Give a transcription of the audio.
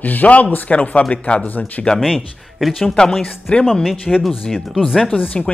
Jogos que eram fabricados antigamente, ele tinha um tamanho extremamente reduzido, 250